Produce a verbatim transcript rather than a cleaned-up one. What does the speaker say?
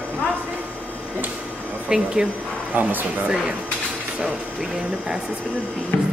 Thank you. I almost forgot. So yeah, so we getting the passes for the beach.